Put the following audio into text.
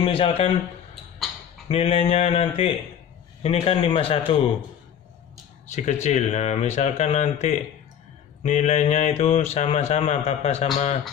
Misalkan nilainya nanti ini kan 51 si kecil. Nah, misalkan nanti nilainya itu sama-sama papa sama.